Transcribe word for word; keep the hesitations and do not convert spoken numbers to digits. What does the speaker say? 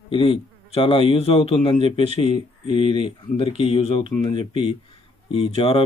ఇది చాలా యూజ్ అవుతుందని చెప్పేసి, ఇది అందరికీ యూజ్ అవుతుందని చెప్పి ఈ జారా.